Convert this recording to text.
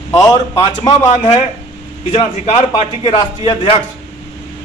और पांचवा मांग है कि जन अधिकार पार्टी के राष्ट्रीय अध्यक्ष।